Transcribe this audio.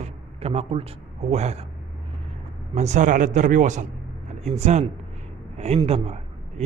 كما قلت هو هذا: من سار على الدرب وصل. الإنسان عندما.